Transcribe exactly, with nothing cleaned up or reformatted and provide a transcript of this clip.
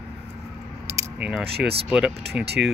You know, she was split up between two.